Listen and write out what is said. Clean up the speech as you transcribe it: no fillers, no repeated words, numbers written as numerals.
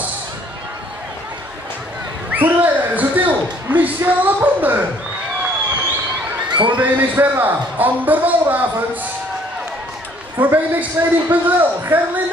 Voor de Weirijders Tiel, Michelle Laponde. Voor BMX Berla, Amber Walravens. Voor BMXkleding.nl, Gerlinde.